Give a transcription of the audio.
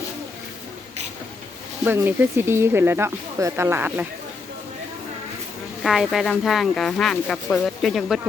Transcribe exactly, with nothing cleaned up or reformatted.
เบิ่งนี่คือสิดีขึ้นแล้วเนาะเปิดตลาดเลย ไกลไปลำทางกับห้านกับเปิดจนยังเบิด.